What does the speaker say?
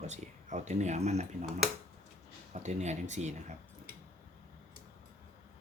ก็สิเอาแต่เนื้อมันนะพี่น้องเนาะ เอาแต่เนื้อจั่งซี้นะครับ